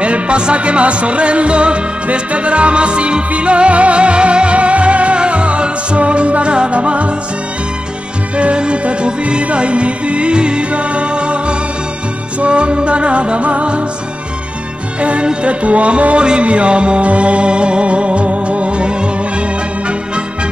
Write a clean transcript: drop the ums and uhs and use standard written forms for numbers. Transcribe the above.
El pasaje más horrendo de este drama sin final. Sonda nada más entre tu vida y mi vida. Sonda nada más entre tu amor y mi amor.